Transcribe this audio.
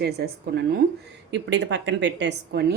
చేసేసుకున్నాను. ఇప్పుడు ఇది పక్కన పెట్టేసుకొని.